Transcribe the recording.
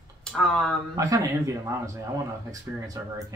I kind of envy them, honestly. I want to experience a hurricane.